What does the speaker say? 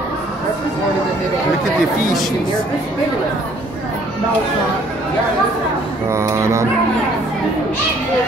Look at the fishes. No, it's not.